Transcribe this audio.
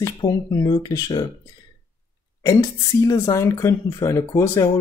Punkten mögliche Endziele sein könnten für eine Kurserholung.